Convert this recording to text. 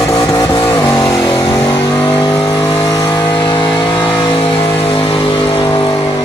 (no speech)